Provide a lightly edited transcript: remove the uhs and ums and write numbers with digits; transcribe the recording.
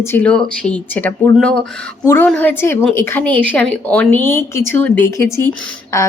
ছিল, সেই ইচ্ছেটা পূরণ হয়েছে এবং এখানে এসে আমি অনেক কিছু দেখেছি।